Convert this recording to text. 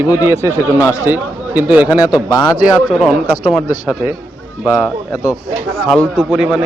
Review দিয়েছে সেজন্য আসছি, কিন্তু এখানে এত বাজে আচরণ কাস্টমারদের সাথে বা এত ফালতু পরিমাণে।